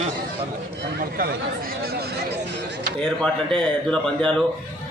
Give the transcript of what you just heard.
ఏర్పాట్లు అంటే ఎద్దుల పంద్యాలు.